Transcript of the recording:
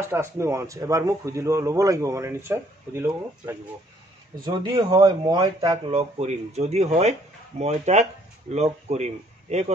Ask me once. এবাৰ মোক সুধি ল'ব লাগিব, মানে নিশ্চয় সুধি ল'ব লাগিব। যদি হয়, মই তাক লগ কৰিম। যদি হয়, মই তাক লগ কৰিম। এই।